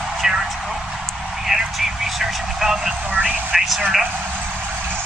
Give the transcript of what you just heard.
Jared's group, the Energy Research and Development Authority, NYSERDA.